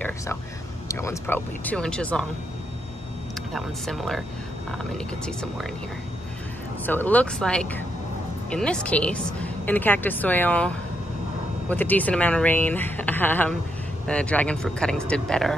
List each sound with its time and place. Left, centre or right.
0.8 s speech: centre
3.5 s speech: centre
6.9 s speech: centre
11.7 s speech: centre